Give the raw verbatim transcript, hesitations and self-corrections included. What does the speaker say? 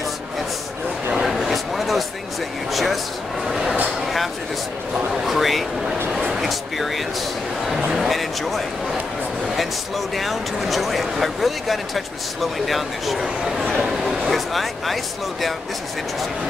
It's, it's, it's one of those things that you just have to just create, experience, and enjoy. And slow down to enjoy it. I really got in touch with slowing down this show. Because I, I slowed down, this is interesting.